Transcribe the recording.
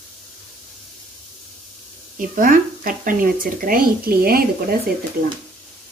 இப்போ கட் பண்ணி வச்சுருக்கிற இட்லியை இது கூட சேர்த்துக்கலாம்.